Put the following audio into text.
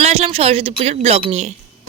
চলে আসলাম সরস্বতী পুজোর ব্লগ নিয়ে।